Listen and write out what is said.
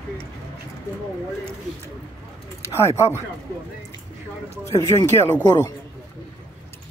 Hai, papa. Se duce în cheia lui Coro.